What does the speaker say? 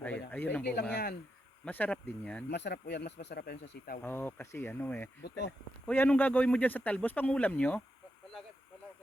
Ay, ayun ang Maikli lang bunga. yan. Masarap din yan. Masarap po yan. Mas masarap yan sa sitaw. Oh, kasi ano eh. Buto. Uy, anong gagawin mo dyan sa talbos? Pangulam nyo?